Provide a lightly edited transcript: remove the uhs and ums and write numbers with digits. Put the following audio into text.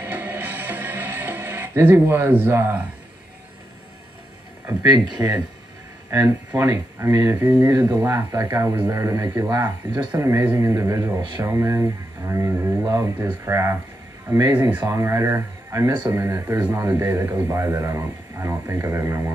Dizzy was a big kid and funny. I mean, if you needed to laugh, that guy was there to make you laugh. Just an amazing individual, showman. I mean, loved his craft. Amazing songwriter. I miss him in it. There's not a day that goes by that I don't think of him and